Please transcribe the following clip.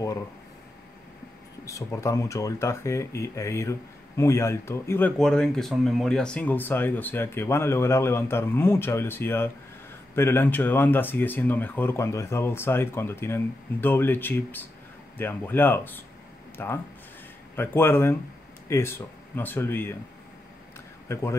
Por soportar mucho voltaje e ir muy alto. Y recuerden que son memorias single side, o sea que van a lograr levantar mucha velocidad, pero el ancho de banda sigue siendo mejor cuando es double side, cuando tienen doble chips de ambos lados. ¿Tá? Recuerden eso, no se olviden. Recuerden.